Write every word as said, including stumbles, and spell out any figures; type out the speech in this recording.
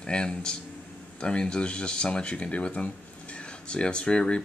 And I mean, there's just so much you can do with them. So you have Spirit Reaper.